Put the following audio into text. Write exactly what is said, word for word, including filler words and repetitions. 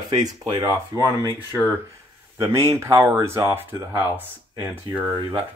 Faceplate off. You want to make sure the main power is off to the house and to your electric.